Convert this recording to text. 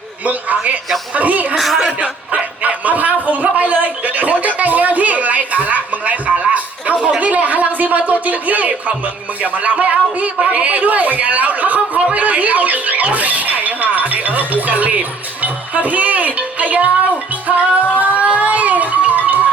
มึงเอางี้เดี๋ยวกู ฮะพี่ฮะ เดี๋ยวเนี่ยมึง เอาพาผมเข้าไปเลย เดี๋ยว ผมจะแต่งงานพี่ มึงไร้สาระมึงไร้สาระ เอาผมนี่แหละฮาลังสีมันตัวจริงพี่ จะรีบเข้าเมืองมึงอย่ามาเล่า ไม่เอาพี่พาผมไปด้วย มึงอย่าเล่า เอาของไปด้วยพี่ โอ้ยไอ้ห่านี่เออกูก็รีบ ฮะพี่ฮะยาวเฮ้ย